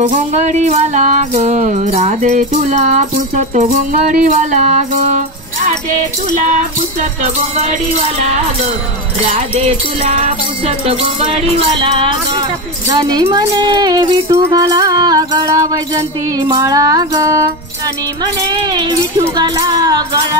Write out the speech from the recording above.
घोंगडीवाला ग, राधे तुला पुसत घोंगडीवाला ग. राधे तुला पुसत गोंगडीवाला ग, राधे तुला पुसत गोंगडीवाला ग. जनी मने विठू घाला गळा वैजंती माळा ग. जनी मने विठू घाला गळा.